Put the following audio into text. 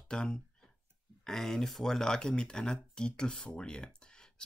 Dann eine Vorlage mit einer Titelfolie.